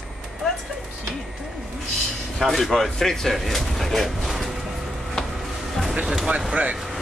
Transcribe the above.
Well, that's kind of cute. Can't do both. 3:30, yeah. Yeah. This is might break.